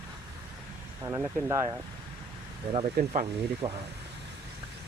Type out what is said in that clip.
ทางนั้นน่ะขึ้นได้ครับ เดี๋ยวเราไปขึ้นฝั่งนี้ดีกว่า